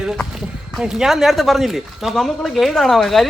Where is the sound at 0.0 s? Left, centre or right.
Centre.